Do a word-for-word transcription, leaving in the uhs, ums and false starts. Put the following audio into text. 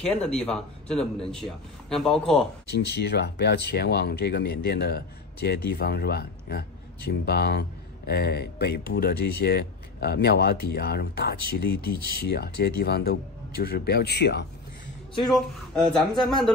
偏的地方真的不能去啊。那包括近期是吧？不要前往这个缅甸的这些地方是吧？啊，钦邦，哎，北部的这些呃妙瓦底啊，什么大其力地区啊，这些地方都就是不要去啊。所以说，呃，咱们在曼德。